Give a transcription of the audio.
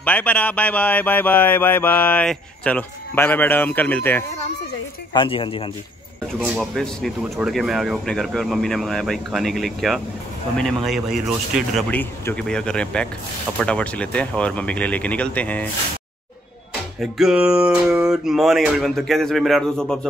Bye परा, bye bye bye bye bye bye. चलो bye bye madam, कल मिलते हैं। आराम से जाइए, ठीक है? हाँ जी हाँ जी हाँ जी। आ चुका हूँ वापस, नीतू को छोड़ के मैं आ गया हूँ अपने घर पे। और मम्मी ने मंगाया भाई खाने के लिए क्या, मम्मी ने मंगाई है भाई रोस्टेड रबड़ी, जो कि भैया कर रहे हैं पैक। अब फटाफट से लेते हैं और मम्मी के लिए लेके निकलते हैं। Good morning everyone, तो कैसे सभी मेरे यार दोस्तों, आप सब।